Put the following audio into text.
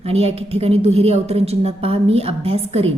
आणि या ठिकाणी दुहेरी अवतरण चिन्हात पहा, मी अभ्यास करेन.